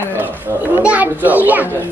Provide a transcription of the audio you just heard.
പിടിച്ചോ.